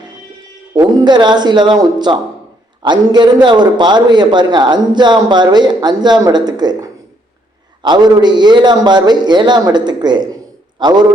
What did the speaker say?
உங்கள் ராசியில தான் உச்சம். அங்கேருந்து அவர் பார்வையை பாருங்கள். அஞ்சாம் பார்வை அஞ்சாம் இடத்துக்கு, அவருடைய ஏழாம் பார்வை ஏழாம் இடத்துக்கு, அவருடைய.